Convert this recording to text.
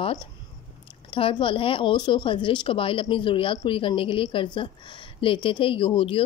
Third वाला है, औस और खज़रज कबाइल अपनी ज़रूरियात पूरी करने के लिए कर्जा लेते थे। यहूदियों।